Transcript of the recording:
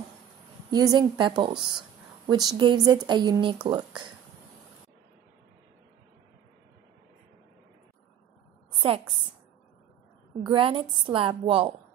Using pebbles, which gives it a unique look. 6. Granite slab wall.